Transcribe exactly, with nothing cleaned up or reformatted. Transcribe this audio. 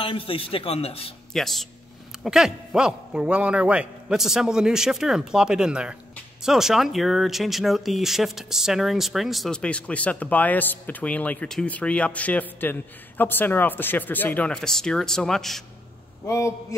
They stick on this. Yes. Okay, well, we're well on our way. Let's assemble the new shifter and plop it in there. So, Sean, you're changing out the shift centering springs. Those basically set the bias between like your two three upshift and help center off the shifter so you don't have to steer it so much. Well,